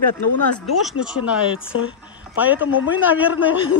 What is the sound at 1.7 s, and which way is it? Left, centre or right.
Speech, left.